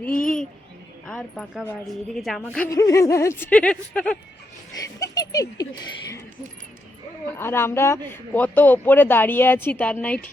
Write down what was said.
আর পাকা বাড়ি, এদিকে জামা কাপড় মেলা আছে। আর আমরা কত ওপরে দাঁড়িয়ে আছি তার নাই।